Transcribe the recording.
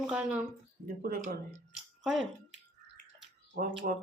করে না। দুপুরে করে। করে।